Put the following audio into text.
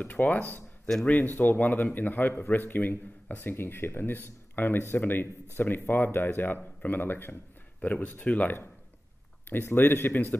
Twice, then reinstalled one of them in the hope of rescuing a sinking ship, and this only 70, 75 days out from an election. But it was too late. This leadership instability.